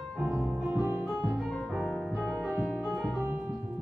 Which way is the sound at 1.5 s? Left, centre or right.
Centre.